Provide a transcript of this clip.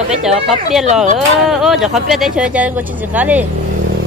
Bây giờ khó biết rồi, ô giờ khó biết đấy chơi chơi có chuyện gì cả đi.